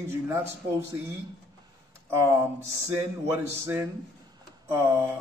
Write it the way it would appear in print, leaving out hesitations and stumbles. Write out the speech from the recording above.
You're not supposed to eat. Sin, what is sin?